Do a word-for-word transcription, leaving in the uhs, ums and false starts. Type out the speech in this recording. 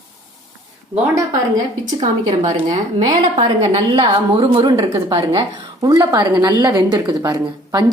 போண்டா பாருங்க, பிச்சு காமிக்கிறேன் பாருங்க. மேல பாருங்க, நல்லா மொறு மொறுன்னு இருக்குது பாருங்க. உள்ள பாருங்க, நல்லா வெந்து இருக்குது பாருங்க. பஞ்சு.